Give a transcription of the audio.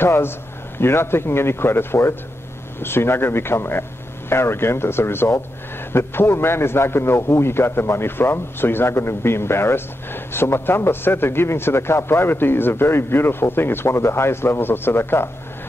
Because you're not taking any credit for it, so you're not going to become arrogant as a result. The poor man is not going to know who he got the money from, so he's not going to be embarrassed. So Matan Baseter, giving tzedakah privately, is a very beautiful thing. It's one of the highest levels of tzedakah.